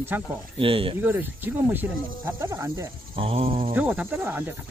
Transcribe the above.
괜찮고 예, 예. 이거를 지금은 신으면 답답하가 안 돼. 아. 더워 답답하가 안 돼.